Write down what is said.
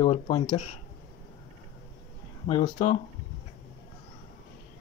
El pointer. Me gustó.